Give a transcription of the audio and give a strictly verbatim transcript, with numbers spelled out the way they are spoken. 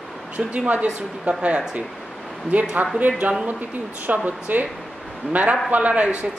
সূর্যিমা যে স্মৃতি কথায় আছে যে ঠাকুরের জন্মতিথি উৎসব হচ্ছে, ম্যারাপওয়ালারা এসেছে।